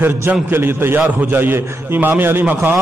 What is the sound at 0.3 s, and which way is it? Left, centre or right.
A man's voice, right.